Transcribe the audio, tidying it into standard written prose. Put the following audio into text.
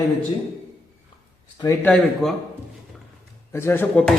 വെച്ച് സ്ട്രൈറ്റായി വെക്കുക. അതിനുശേഷം കോപ്പി.